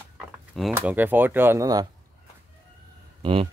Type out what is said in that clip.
Ừ, còn cây phôi trên nữa nè. Ừ.